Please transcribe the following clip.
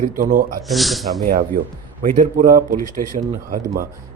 સાગરીતોનો આતંક સામે આવ્યો. Mahidharpura police station હદમાં.